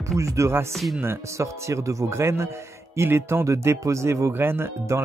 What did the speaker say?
pousses de racines sortir de vos graines, il est temps de déposer vos graines dans